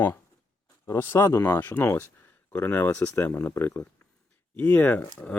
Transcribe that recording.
Розсаду нашу, ну ось коренева система, наприклад. І